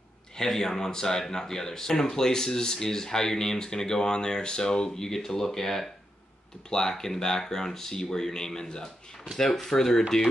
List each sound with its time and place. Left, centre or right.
0.4 s speech: centre